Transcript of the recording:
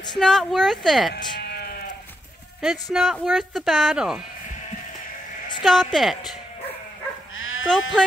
It's not worth it. It's not worth the battle. Stop it. Go play.